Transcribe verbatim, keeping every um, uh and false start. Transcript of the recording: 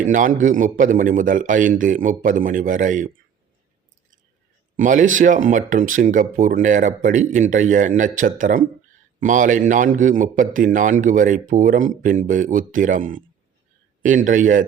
நான்கு முப்பது மணி முதல் ஐந்து முப்பது மணி வரை. மலேசியா மற்றும் சிங்கப்பூர் நேரப்படி இன்றைய நட்சத்திரம் மாலை நான்கு முப்பத்தி நான்கு வரை பூரம், பின்பு உத்திரம். இன்றைய.